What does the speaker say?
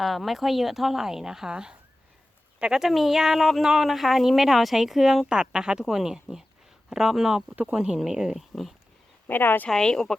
ไม่ค่อยเยอะเท่าไหร่นะคะ แต่ก็จะมีหญ้ารอบนอกนะคะอันนี้แม่ดาวใช้เครื่องตัดนะคะ ทุกคนเนี่ย รอบนอกทุกคนเห็นไหมเอ่ยนี่ แม่ดาวใช้อุป